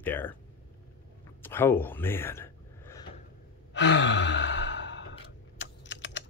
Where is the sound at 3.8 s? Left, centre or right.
Left.